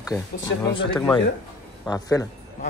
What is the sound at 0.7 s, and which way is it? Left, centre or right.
Speech, centre.